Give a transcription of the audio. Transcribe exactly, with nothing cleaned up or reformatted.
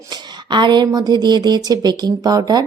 আর এর মধ্যে দিয়ে দিয়েছি বেকিং পাউডার।